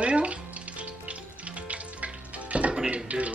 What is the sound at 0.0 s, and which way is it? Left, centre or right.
Music, right.